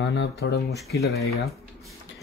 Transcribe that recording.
आना अब थोड़ा मुश्किल रहेगा।